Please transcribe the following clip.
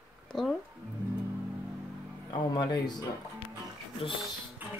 Oh my days. Just.